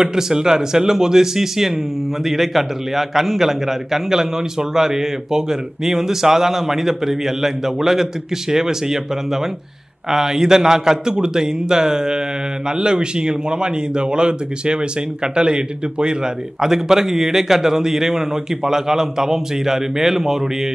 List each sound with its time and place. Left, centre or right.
0.0 s a man's voice: centre
16.6 s a man's voice: centre